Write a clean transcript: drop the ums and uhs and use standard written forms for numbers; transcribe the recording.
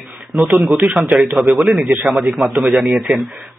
নতুন গতি সঞ্চারিত হবে বলে নিজের সামাজিক মাধ্যমে জানিয়েছেন।